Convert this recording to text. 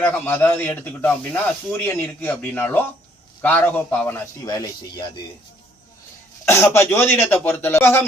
கிரகம் அதாவது எடுத்துக்கிட்டோம் அப்படின்னா சூரியன் இருக்கு அப்படின்னாலும் காரகோ பாவனாஸ்தி வேலை செய்யாது. அப்ப ஜோதிடத்தை பொறுத்தளவு.